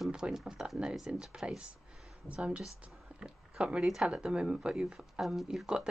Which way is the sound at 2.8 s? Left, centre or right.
Centre.